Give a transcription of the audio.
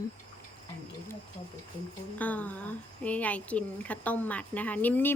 อันนี้เราชอบเป็นคน อ๋อนี่ยายกินข้าวต้มมัดนะคะ นิ่มๆ